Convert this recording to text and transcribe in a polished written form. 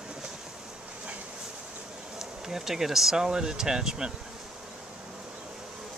You have to get a solid attachment.